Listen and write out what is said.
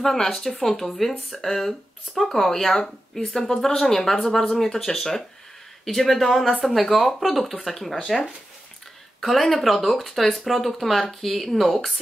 12 funtów, więc spoko, ja jestem pod wrażeniem, bardzo, bardzo mnie to cieszy. Idziemy do następnego produktu w takim razie. Kolejny produkt to jest produkt marki Nuxe.